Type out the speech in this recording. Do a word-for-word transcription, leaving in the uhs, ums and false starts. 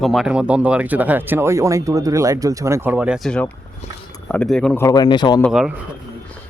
তো মাঠের মধ্যে অন্ধকার, কিছু দেখা যাচ্ছে না। ওই অনেক দূরে দূরে লাইট জ্বলছে, অনেক ঘর বাড়ি আছে সব। আর এদিকে কোনো ঘর বাড়ি নেই, সব অন্ধকার।